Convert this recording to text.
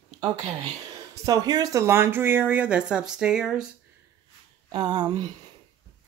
Okay, so here's the laundry area that's upstairs.